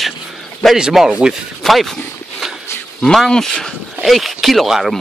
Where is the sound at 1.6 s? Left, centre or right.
Centre.